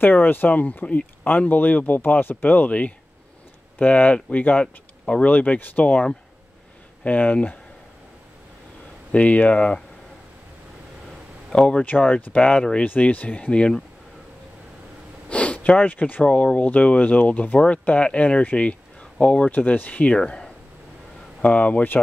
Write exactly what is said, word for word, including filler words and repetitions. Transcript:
There is some unbelievable possibility that we got a really big storm and the uh, overcharged batteries, these the charge controller will do is it will divert that energy over to this heater, um, which I